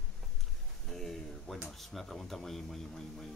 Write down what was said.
Bueno, es una pregunta muy, muy, muy, muy,